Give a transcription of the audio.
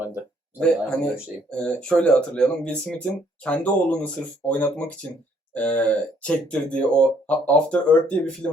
Ben de. Seninle aynı Ve hani görüşteyim. Şöyle hatırlayalım. Will Smith'in kendi oğlunu sırf oynatmak için çektirdiği o After Earth diye bir film.